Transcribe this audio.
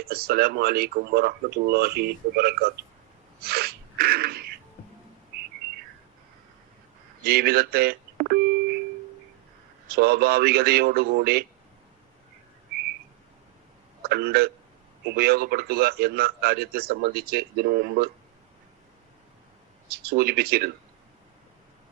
അസ്സലാമു അലൈക്കും വറഹ്മത്തുള്ളാഹി വബറകാതുഹു. ജീവിതത്തെ സ്വാഭാവികതയോടുകൂടി കണ്ട് ഉപയോഗപ്പെടുത്തുക എന്ന കാര്യത്തെ സംബന്ധിച്ച് ഇതിനു മുമ്പ് സൂചിപ്പിച്ചിരുന്നു.